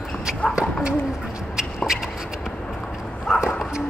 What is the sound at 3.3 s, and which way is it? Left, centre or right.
Dog, centre.